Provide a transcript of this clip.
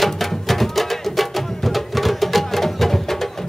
(no speech)